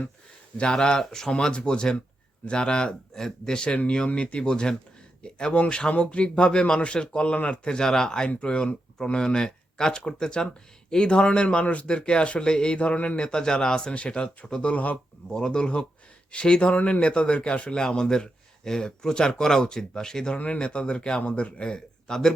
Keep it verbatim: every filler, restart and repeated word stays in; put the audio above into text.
যারা সমাজ বোঝেন, যারা দেশের নিয়ম নীতি বোঝেন এবং সামগ্রিকভাবে মানুষের কল্যাণার্থে যারা আইন প্রয়ন প্রণয়নে কাজ করতে চান, এই ধরনের মানুষদেরকে আসলে, এই ধরনের নেতা যারা আছেন, সেটা ছোট দল হোক বড় দল হোক, সেই ধরনের নেতাদেরকে আসলে আমাদের প্রচার করা উচিত বা সেই ধরনের নেতাদেরকে আমাদের তাদের।